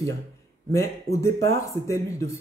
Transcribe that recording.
Mais au départ, c'était l'huile de.